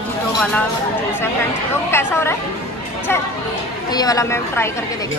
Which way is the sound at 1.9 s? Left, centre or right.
Centre.